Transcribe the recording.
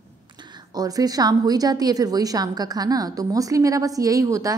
और फिर शाम हो ही जाती है, फिर वही शाम का खाना। तो मोस्टली मेरा बस यही होता।